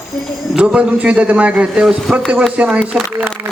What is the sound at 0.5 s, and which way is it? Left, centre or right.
A man's voice, centre.